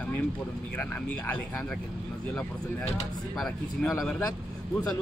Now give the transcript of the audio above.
También por mi gran amiga Alejandra, que nos dio la oportunidad de participar aquí. Sin miedo a la verdad, un saludo.